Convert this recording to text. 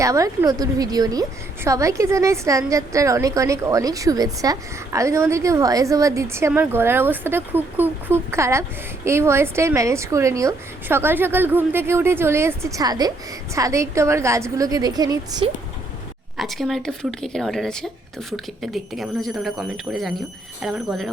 আবার একটা নতুন ভিডিও নিয়ে। সবাইকে জানাই স্নানযাত্রার অনেক অনেক অনেক শুভেচ্ছা। আমি তোমাদেরকে ভয়েস ওভার দিচ্ছি, আমার গলার অবস্থাটা খুব খুব খুব খারাপ, এই ভয়েসটাই ম্যানেজ করে নিও। সকাল সকাল ঘুম থেকে উঠে চলে এসেছি ছাদে। ছাদে একটু আমার গাছগুলোকে দেখে নিচ্ছি। আজকে আমার একটা ফ্রুট কেকের অর্ডার আছে, তো ফ্রুট কেকটা দেখতে কেমন হয়েছে তোমরা কমেন্ট করে জানিও। আর আমার গলার